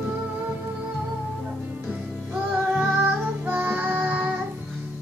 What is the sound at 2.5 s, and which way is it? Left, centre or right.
Child singing, right.